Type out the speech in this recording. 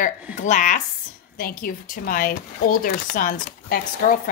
Glass. Thank you to my older son's ex-girlfriend.